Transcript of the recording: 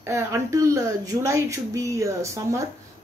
Until July it should be summer.